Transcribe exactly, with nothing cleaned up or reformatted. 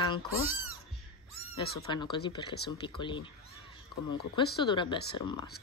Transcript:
Bianco. Adesso fanno così perché sono piccolini. Comunque questo dovrebbe essere un maschio.